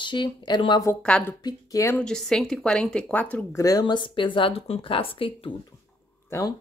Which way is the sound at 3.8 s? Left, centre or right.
Left.